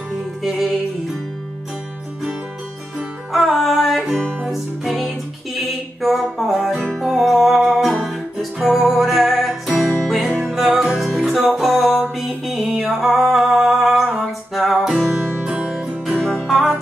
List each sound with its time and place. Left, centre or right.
0.4 s music: centre
3.3 s music: centre
15.0 s music: centre
16.4 s music: centre